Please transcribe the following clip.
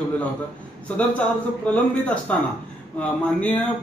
ठेवलेला होता. सदरचा अर्ज प्रलंबित असताना माननीय